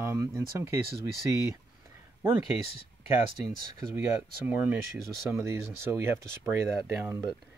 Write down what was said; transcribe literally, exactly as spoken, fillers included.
Um, in some cases we see worm case castings because we got some worm issues with some of these, and so we have to spray that down. But